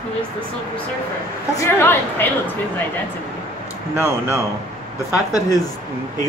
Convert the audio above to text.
Who is the Silver Surfer? We are That's right. not entitled to his identity. No, no. The fact that his